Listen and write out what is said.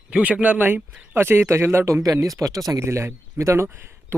घेऊ शकणार नाही, असेही तहसीलदार टोंपे यांनी स्पष्ट सांगितलेले आहे. मित्रांनो.